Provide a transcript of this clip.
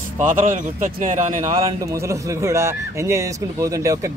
పాత రోజులు గుర్తొచ్చినాయి రా. నేను అలాంటి ముసలి కూడా ఎంజాయ్ చేసుకుంటూ పోతుంటే ఒక.